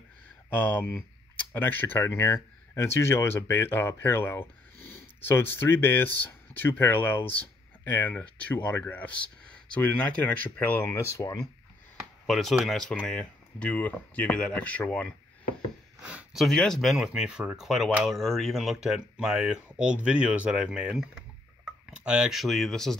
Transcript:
an extra card in here, and it's usually always a parallel. So it's 3 base, 2 parallels, and 2 autographs. So we did not get an extra parallel in this one, but it's really nice when they do give you that extra one. So if you guys have been with me for quite a while, or even looked at my old videos that I've made, this is